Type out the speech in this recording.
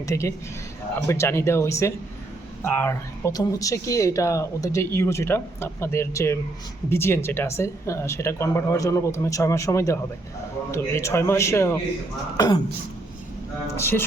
থেকে আপডেট জানিয়ে দেওয়া হয়েছে। আর প্রথম হচ্ছে কি, এটা ওদের যে ইউরো যেটা আপনাদের যে বিজিএন যেটা আছে সেটা কনভার্ট হওয়ার জন্য প্রথমে 6 মাস সময় দেওয়া হবে। তো এই 6 মাস শেষ।